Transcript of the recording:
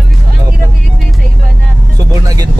Sabi ko, ang hirap i-explain sa iba na. So, born again.